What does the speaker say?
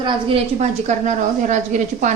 राजगिऱ्याची भाजी करणार आहोत. ह्या राजगिऱ्याची पानं.